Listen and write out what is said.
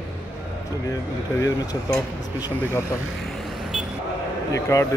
चलिए इंटीरियर में चलता हूँ, ट्रांसमिशन दिखाता हूँ। ये कार।